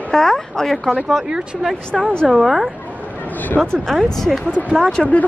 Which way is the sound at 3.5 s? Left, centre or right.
Centre.